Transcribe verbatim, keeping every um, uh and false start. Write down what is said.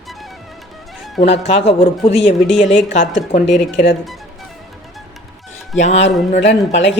உனக்காக ஒரு புதிய விடியலே காத்து கொண்டிருக்கிறது. யார் உன்னுடன் பழகி.